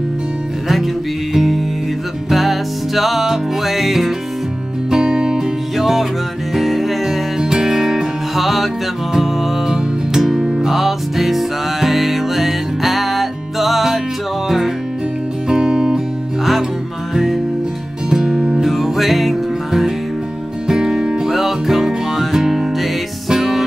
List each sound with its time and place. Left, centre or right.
1.3 s music: centre
4.9 s music: centre
5.8 s music: centre
7.4 s music: centre
8.4 s music: centre
15.4 s music: centre
17.1 s music: centre
18.6 s music: centre
20.6 s music: centre
21.3 s music: centre